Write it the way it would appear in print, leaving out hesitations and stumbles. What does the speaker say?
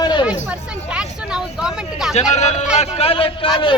Percent tax ನಾವು ಗೌರ್ಮೆಂಟ್ಗೆ ಜನರೆಲ್ಲ ಕಾಲೇ ಕಾಲು.